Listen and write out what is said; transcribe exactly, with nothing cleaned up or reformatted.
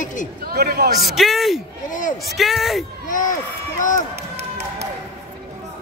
Quickly. Ski! Get in. Ski! Yes, come on.